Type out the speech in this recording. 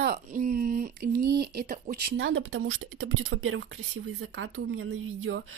Мне это очень надо, потому что это будет, во-первых, красивые закаты у меня на видео.